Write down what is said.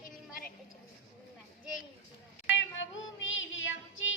मी मराठ्याचे जय हिंद. कर्मभूमी ही आमची.